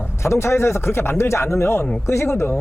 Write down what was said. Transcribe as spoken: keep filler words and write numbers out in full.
자동차 회사에서 그렇게 만들지 않으면 끝이거든.